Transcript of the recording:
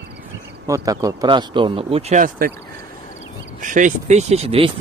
Вот такой просторный участок. 6200.